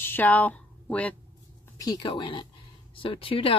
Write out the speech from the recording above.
Shell with picot in it. So 2